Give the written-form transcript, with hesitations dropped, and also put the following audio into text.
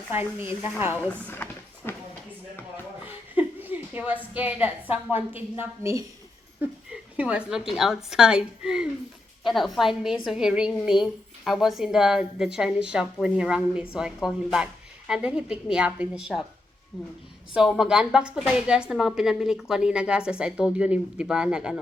Find me in the house. He was scared that someone kidnapped me. He was looking outside. Cannot find me, so he ring me. I was in the Chinese shop when he rang me, so I called him back. And then he picked me up in the shop. So, mag-unbox po tayo, guys, ng mga pinamili ko kanina, guys. As I told you, di ba, nag, ano,